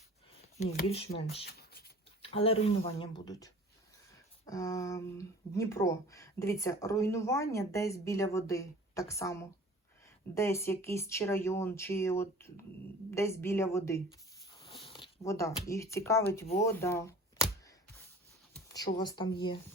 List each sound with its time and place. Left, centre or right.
0.3 s speech: left
1.5 s writing: left
2.2 s speech: left
18.9 s speech: centre